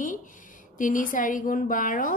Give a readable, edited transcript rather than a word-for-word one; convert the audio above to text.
3 4 গুণ 12।